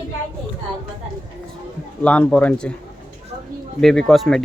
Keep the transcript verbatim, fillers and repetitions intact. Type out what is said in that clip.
लहान पोरांचे baby cosmetic.